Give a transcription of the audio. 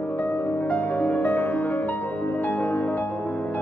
(no speech)